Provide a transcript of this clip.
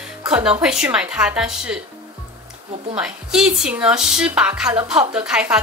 可能会去买它，但是我不买。疫情呢是把 ColourPop 的开发。